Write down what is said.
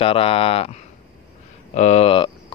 Cara.